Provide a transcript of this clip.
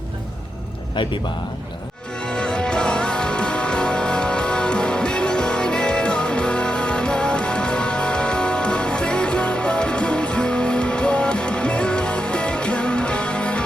လိုက်ပေးပါ။